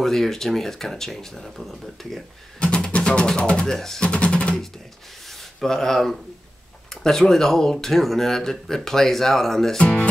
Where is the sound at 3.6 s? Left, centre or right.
Centre.